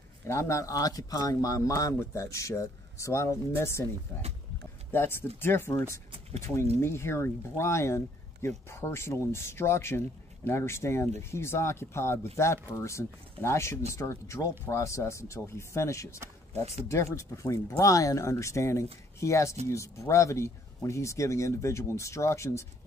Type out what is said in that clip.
And I'm not occupying my mind with that shit, so I don't miss anything. That's the difference between me hearing Brian give personal instruction and understand that he's occupied with that person and I shouldn't start the drill process until he finishes. That's the difference between Brian understanding he has to use brevity when he's giving individual instructions.